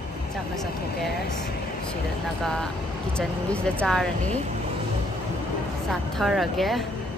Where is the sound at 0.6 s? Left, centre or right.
Centre.